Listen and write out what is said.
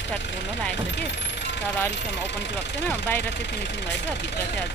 Start हुनु लागेको छ कि, तर अहिलेसम्म ओपन चाहिँ भएको छैन। बाहिर चाहिँ फिनिसिङ भएछ, भित्र चाहिँ।